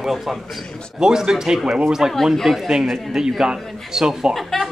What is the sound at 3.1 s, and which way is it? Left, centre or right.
A man's voice, centre.